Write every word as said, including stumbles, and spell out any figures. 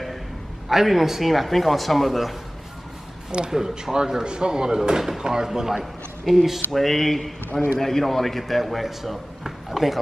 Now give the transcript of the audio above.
I've even seen, I think on some of the, I don't know if it was a Charger or some one of those cars, but like any suede, any of that, you don't wanna get that wet. So I think